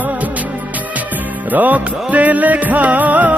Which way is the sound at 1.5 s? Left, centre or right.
Right.